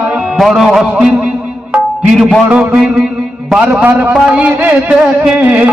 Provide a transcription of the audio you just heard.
বড় অস্থির পীর বড় পীর বারবার বাইরে দেখে।